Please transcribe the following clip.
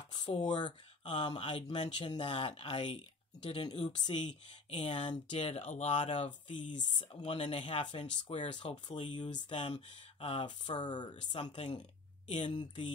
Four, I'd mentioned that I did an oopsie and did a lot of these 1.5 inch squares, hopefully use them for something in the